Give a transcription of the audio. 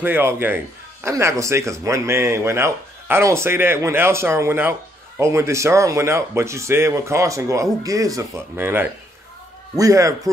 Playoff game. I'm not going to say because one man went out. I don't say that when Alshon went out or when Deshaun went out, but you said when Carson go out. Who gives a fuck, man? Like, we have